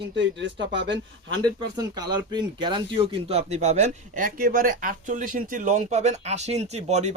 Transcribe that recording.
কিন্তু এই ড্রেসটা পাবেন। 100% কালার প্রিন্ট গ্যারান্টিও কিন্তু আপনি পাবেন। একেবারে 48 ইঞ্চি লং পাবেন, 80 ইঞ্চি বডি।